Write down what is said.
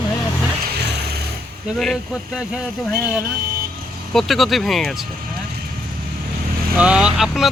হয়ে গেছে, এবারে করতে এসে তো ভেঙে গেল। করতে করতেই ভেঙে গেছে। হ্যাঁ। আপনার।